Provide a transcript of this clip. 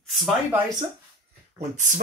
Zwei weiße und zwei.